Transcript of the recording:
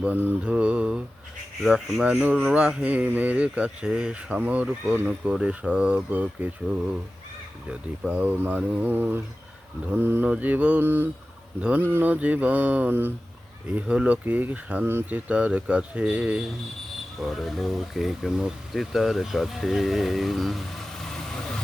বন্ধু, রহমানুর রাহিমের কাছে সমর্পণ করে সব কিছু যদি পাও মানুষ, ধন্য জীবন, ধন্য জীবন। ইহলৌকিক শান্তি তার কাছে, পরলৌকিক মুক্তি তার কাছে।